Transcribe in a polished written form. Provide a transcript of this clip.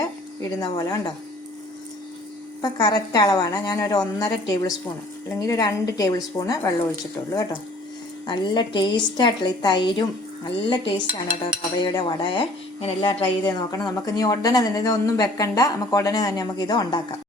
ഇടുന്ന പോലെ കണ്ടോ. ഇപ്പം കറക്റ്റ് അളവാണ്. ഞാനൊരു 1.5 ടേബിൾ സ്പൂണ് അല്ലെങ്കിൽ 2 ടേബിൾ സ്പൂണ് വെള്ളം ഒഴിച്ചിട്ടുള്ളൂ കേട്ടോ. നല്ല ടേസ്റ്റായിട്ടുള്ള ഈ തൈരും നല്ല ടേസ്റ്റാണ് കേട്ടോ റവയുടെ വടയെ. ഇങ്ങനെ എല്ലാം ട്രൈ ചെയ്ത് നോക്കണം. നമുക്ക് ഇനി ഉടനെ തന്നെ ഇതൊന്നും വെക്കണ്ട, നമുക്ക് ഉടനെ തന്നെ നമുക്കിത് ഉണ്ടാക്കാം.